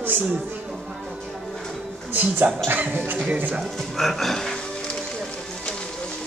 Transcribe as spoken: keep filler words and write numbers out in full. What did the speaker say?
是七长啊。七长。